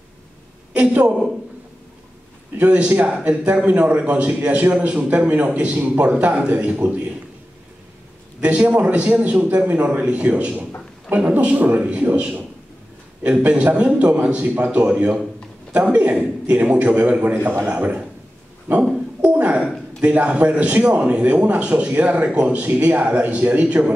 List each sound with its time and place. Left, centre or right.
0.7 s a man's voice: centre
2.5 s a man's voice: right
8.4 s a man's voice: right
18.7 s dog: right
19.2 s a sound: right
20.0 s a man's voice: right